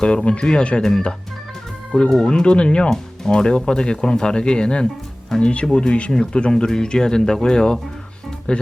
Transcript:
여러분 주의하셔야 됩니다. 그리고 온도는요, leopard gecko랑 다르게 얘는 한 25도, 26도 정도를 유지해야 된다고 해요. 그래서